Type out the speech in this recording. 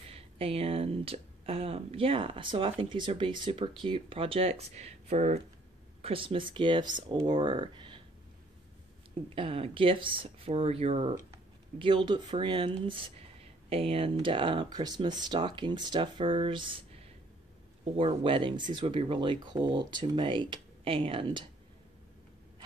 And yeah, so I think these are be super cute projects for Christmas gifts or gifts for your guild friends and Christmas stocking stuffers or weddings. These would be really cool to make and